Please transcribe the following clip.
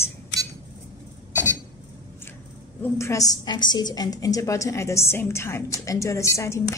Long press exit and enter button at the same time to enter the setting.